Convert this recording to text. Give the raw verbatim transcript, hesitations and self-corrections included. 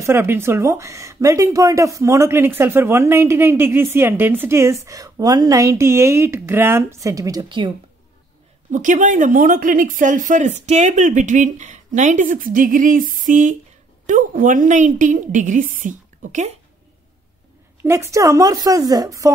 அப்படின்னு சொல்லுவோம். Melting point of monoclinic sulphur one ninety nine degree C and density is one ninety eight gram centimetre cube. முக்கியமாக இந்த monoclinic sulphur stable between ninety six degree C to one nineteen degree C. Okay, next amorphous.